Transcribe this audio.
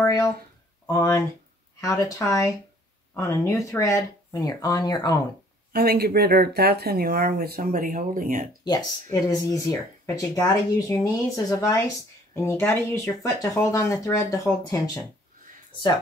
On how to tie on a new thread when you're on your own. I think you're better at that than you are with somebody holding it. Yes, it is easier. But you got to use your knees as a vise, and you got to use your foot to hold on the thread to hold tension. So.